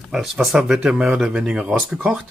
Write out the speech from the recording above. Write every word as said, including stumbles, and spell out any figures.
Das Wasser wird ja mehr oder weniger rausgekocht.